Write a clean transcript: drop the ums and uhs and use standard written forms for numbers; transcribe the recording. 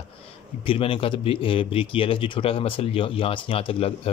फिर मैंने कहा था ब्रेकियलिस जो छोटा सा मसल यहाँ से यहाँ तक।